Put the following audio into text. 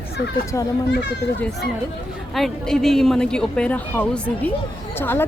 So ఇక్కడ చాలామంది ఒక్కొక్కరు చేస్తున్నారు. అండ్ ఇది మనకి ఒపేరా హౌస్. ఇది చాలా.